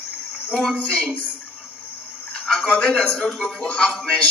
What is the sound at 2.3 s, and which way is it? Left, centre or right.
Speech, left.